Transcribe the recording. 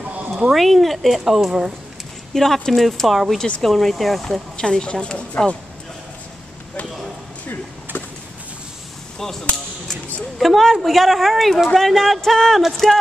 Bring it over. You don't have to move far. We just go in right there with the Chinese jumper. Oh. Close enough. Come on, we gotta hurry. We're running out of time. Let's go.